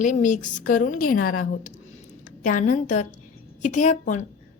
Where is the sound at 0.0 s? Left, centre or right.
Left.